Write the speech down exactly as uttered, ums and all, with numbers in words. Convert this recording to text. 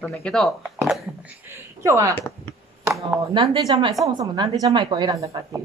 たんだけど、今日はあのなんでジャマイそもそもなんでジャマイカを選んだかっていう。